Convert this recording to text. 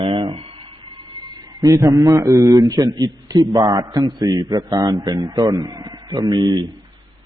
ว มีธรรมะอื่น เช่น อิทธิบาททั้งสี่ประการเป็นต้น ก็มี